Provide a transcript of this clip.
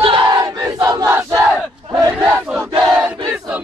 Derby są nasze! Derby są.